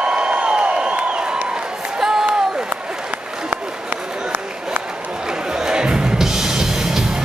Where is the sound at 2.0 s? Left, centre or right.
Centre.